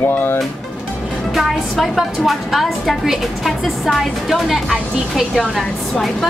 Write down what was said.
One. Guys, swipe up to watch us decorate a Texas-sized donut at DK Donuts. Swipe